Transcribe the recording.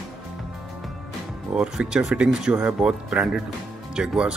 और fixture fittings जो है बहुत ब्रांडेड जगुआर्स।